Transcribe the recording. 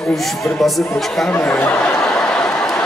Už vrba si počkáme.